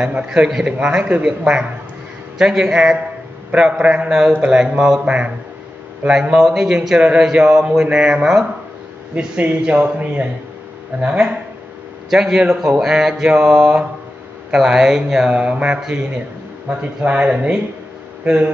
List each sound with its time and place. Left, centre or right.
0.0 s speech: centre
5.0 s speech: right
6.0 s speech: centre
7.0 s speech: centre
9.4 s speech: right
15.3 s speech: right